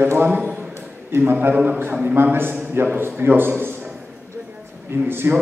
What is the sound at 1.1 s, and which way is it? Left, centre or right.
Speech, right.